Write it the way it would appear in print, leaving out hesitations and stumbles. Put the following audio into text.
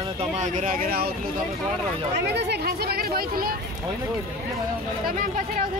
ତମ ଆଗରେ ଆଗରେ ଆଉଥିଲୁ, ତମେ କୁଆଡ଼େ ରହିଯାଉଛ? ଆମେ ତ ସେ ଘାସ ପାଖରେ ବଇଥିଲୁ, ତମେ ଆମ ପଛରେ ଆଉଥିଲ।